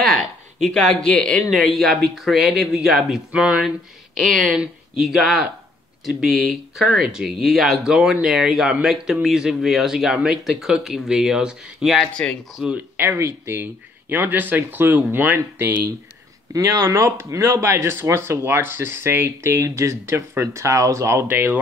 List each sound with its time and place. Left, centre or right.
0.0 s a sound: centre
0.7 s speech: centre
12.2 s speech: centre
12.7 s speech: right
16.5 s speech: right
21.3 s speech: right